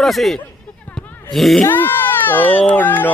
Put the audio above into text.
Ahora sí. ¿Sí? Oh, no.